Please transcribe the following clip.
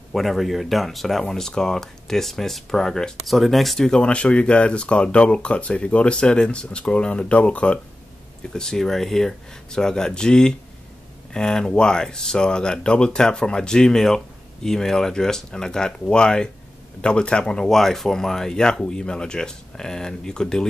whenever you're done. So that one is called Dismiss Progress. So the next tweak I want to show you guys is called DoubleCut. So if you go to settings and scroll down to DoubleCut, you can see right here. So I got G and Y. So I got double tap for my Gmail email address, and I got Y, double tap on the Y for my Yahoo email address. And you could delete.